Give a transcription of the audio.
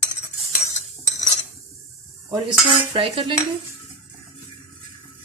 और इसको फ्राई कर लेंगे।